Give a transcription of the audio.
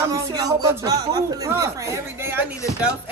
Me seeing a whole bunch of food, huh? Different every day. I need a dose.